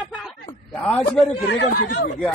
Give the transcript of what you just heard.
Ha, chivaregereka ndichekubweke.